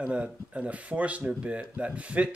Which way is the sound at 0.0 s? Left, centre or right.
Right.